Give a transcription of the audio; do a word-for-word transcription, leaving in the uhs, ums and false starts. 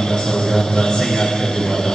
Angkasa Udara Singat Kecepatan.